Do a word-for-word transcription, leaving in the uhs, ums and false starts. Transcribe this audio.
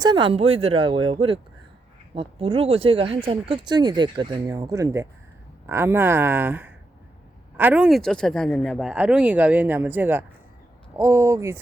참 안 보이더라고요. 그래 막 부르고 제가 한참 걱정이 됐거든요. 그런데 아마 아롱이 쫓아다녔나 봐요. 아롱이가 왜냐면 제가 옥이.